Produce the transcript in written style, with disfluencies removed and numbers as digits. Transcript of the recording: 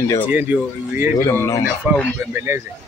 Yeye ndio Yule mnoma. Unafaa umbembeleze.